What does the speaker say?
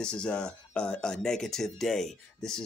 This is a negative day. This